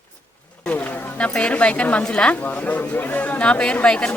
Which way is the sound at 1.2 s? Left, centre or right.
Centre.